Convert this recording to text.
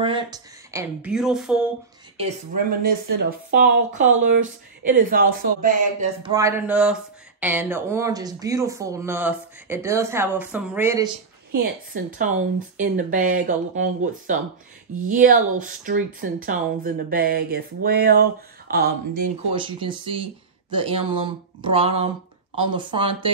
And beautiful. It's reminiscent of fall colors. It is also a bag that's bright enough, and the orange is beautiful enough. It does have some reddish hints and tones in the bag, along with some yellow streaks and tones in the bag as well. And then, of course, you can see the emblem Brönnum on the front there.